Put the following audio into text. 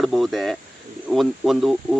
ಮಾಡಬಹುದೇ? ಒಂದು.